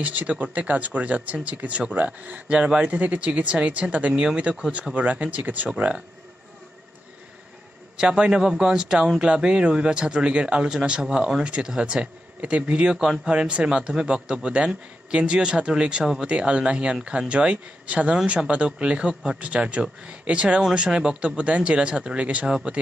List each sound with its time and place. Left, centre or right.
0.0 s speech: right
8.0 s speech: centre